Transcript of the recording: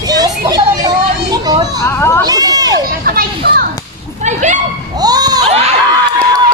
Kamay ko! Oh!